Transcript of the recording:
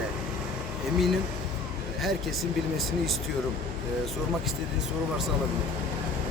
Eminim herkesin bilmesini istiyorum. Sormak istediğiniz soru varsa alabilirim.